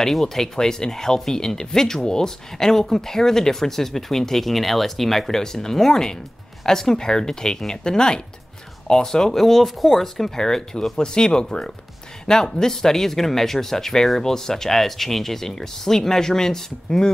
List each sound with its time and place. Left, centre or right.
0.2 s speech: centre